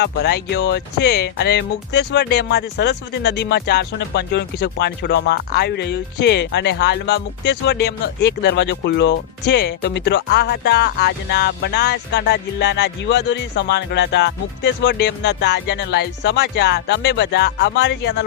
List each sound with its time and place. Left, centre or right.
0.0 s speech: left